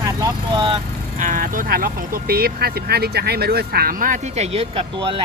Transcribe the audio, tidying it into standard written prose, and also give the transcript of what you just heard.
ถาดล็อกตัวถาดล็อกของตัวปี๊บ55 ลิตรจะให้มาด้วยสามารถที่จะยึดกับตัว